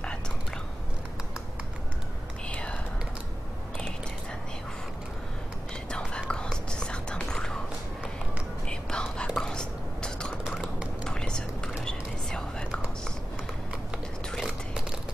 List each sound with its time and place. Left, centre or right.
2.4 s whispering: centre
5.9 s whispering: centre
8.6 s whispering: centre